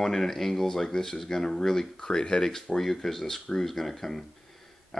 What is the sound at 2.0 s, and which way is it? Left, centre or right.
Speech, left.